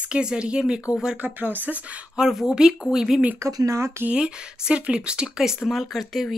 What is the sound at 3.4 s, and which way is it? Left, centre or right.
Speech, right.